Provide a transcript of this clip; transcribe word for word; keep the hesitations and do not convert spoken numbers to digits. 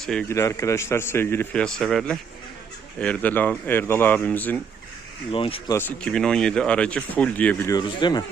Sevgili arkadaşlar, sevgili Fiat severler. Erdal, Erdal abimizin Lounge Plus iki bin on yedi aracı full diyebiliyoruz, değil mi?